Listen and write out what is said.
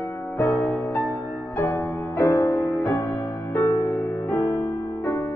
(no speech)